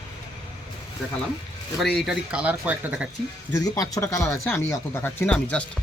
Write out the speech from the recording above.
দেখালাম। এবারে এইটারই কালার কয়েকটা দেখাচ্ছি, যদিও 5-6টা কালার আছে, আমি অত দেখাচ্ছি না, আমি জাস্ট।